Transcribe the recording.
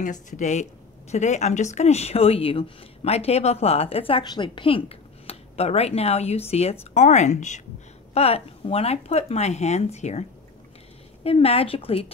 Us today. Today I'm just going to show you my tablecloth. It's actually pink, but right now you see it's orange. But when I put my hands here, it magically